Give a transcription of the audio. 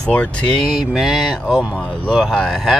14, man. Oh my lord, how it happened.